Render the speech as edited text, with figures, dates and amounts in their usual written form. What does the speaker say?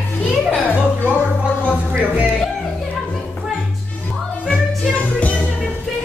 Here. Look, you are in Farquaad's decree, okay? Yeah, we French. All fairy tale creatures have been